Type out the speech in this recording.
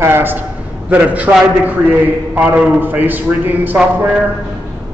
Past that have tried to create auto face rigging software.